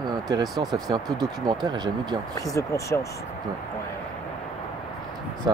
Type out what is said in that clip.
Intéressant, ça faisait un peu documentaire et j'aimais bien. Prise de conscience. Ouais. Ça.